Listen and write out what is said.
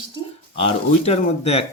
আর ওইটার মধ্যে।